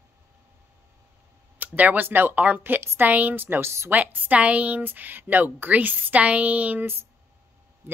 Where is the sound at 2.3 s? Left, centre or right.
Right.